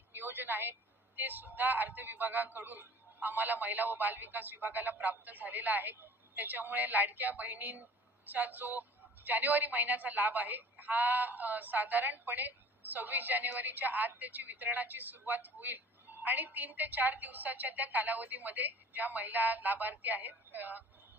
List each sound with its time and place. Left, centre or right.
0.1 s a woman's voice: right